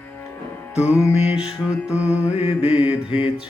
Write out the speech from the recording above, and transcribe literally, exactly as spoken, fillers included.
তুমি সুতোয় বেঁধেছ।